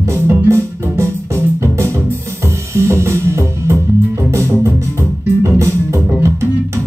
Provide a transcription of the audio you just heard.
(no speech)